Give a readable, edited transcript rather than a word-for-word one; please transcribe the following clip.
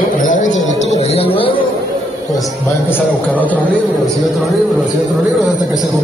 El hábito de lectura, y ya luego pues va a empezar a buscar otros libros y otros libros y otros libros hasta que se